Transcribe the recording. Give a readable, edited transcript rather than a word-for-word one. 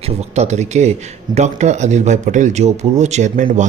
વક્તા તરીકે ડૉક્ટર અનિલભાઈ પટેલ, જેઓ પૂર્વ ચેરમેન.